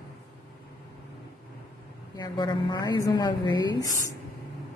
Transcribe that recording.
E agora, mais uma vez.